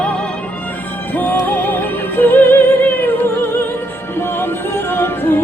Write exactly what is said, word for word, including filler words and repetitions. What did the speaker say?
봄 그리운 맘으로.